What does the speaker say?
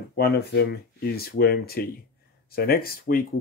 One of them is Wormtea. So next week will